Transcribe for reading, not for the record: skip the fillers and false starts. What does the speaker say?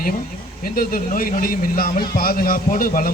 எந்த ஒரு நோய் நொடியும் இல்லாமல் பாதுகாப்போடு வளம்.